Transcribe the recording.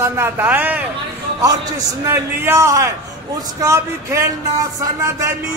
सनद है और जिसने लिया है उसका भी खेलना सनद है।